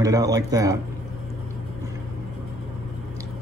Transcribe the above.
It out like that.